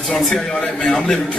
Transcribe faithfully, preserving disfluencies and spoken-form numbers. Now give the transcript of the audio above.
Just want to tell y'all that, man. I'm living.